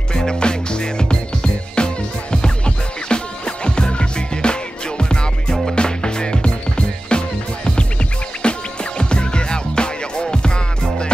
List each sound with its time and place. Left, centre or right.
0.1 s music: centre